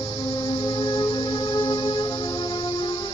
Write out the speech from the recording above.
(no speech)